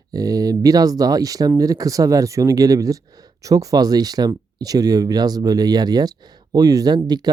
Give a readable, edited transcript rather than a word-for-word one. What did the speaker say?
Biraz daha işlemleri kısa versiyonu gelebilir. Çok fazla işlem içeriyor biraz böyle yer yer. O yüzden dikkat.